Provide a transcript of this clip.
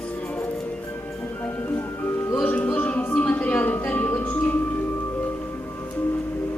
Ложимо всі матеріали в тарілочки.